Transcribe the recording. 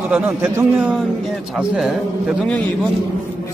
보다는 대통령의 자세, 대통령이 입은.